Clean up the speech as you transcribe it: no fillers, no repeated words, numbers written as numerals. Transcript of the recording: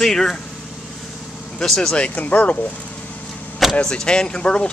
Seeder. This is a convertible. It has a tan convertible